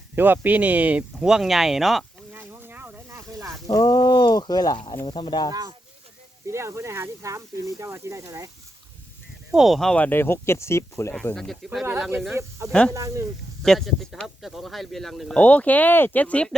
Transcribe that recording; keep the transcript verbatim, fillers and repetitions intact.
ถือว่าปีนี้ห่วงใหญ่เนาะ ห้องใหญ่ห้องยาวได้หน้าเคยหลาด โอ้เคยล่ะอันนี้บ่ธรรมดา ปีแรกเพิ่นได้หาที่สามปีนี้เจ้าว่าที่ได้เท่าไหร่ โอ้เฮาว่าได้หกเจ็ดสิบผู้นแหละเบิ่ง เจ็ดสิบให้เบียร์ลังหนึ่งนะ เอาเบียร์ลังหนึ่ง เจ็ด เจ็ดสิบครับเจ้าของให้เบียร์ลังหนึ่ง โอเคเจ็ดสิบ